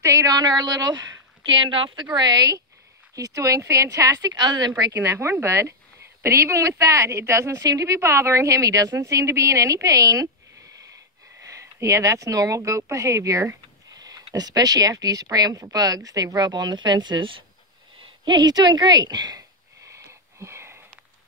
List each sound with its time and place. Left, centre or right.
0.0 s a woman's voice: right
2.0 s speech: right
3.2 s speech: right
5.0 s a woman's voice: right
11.4 s a woman's voice: right
13.9 s speech: right
18.5 s speech: right
19.9 s wheeze: right